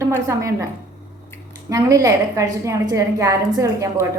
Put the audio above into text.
പോലെ സമയമുണ്ട്. ഞങ്ങളില്ലേ ഇതൊക്കെ കഴിച്ചിട്ട് ഞങ്ങൾ ചേട്ടൻ ക്യാരംസ് കളിക്കാൻ പോകട്ടെ.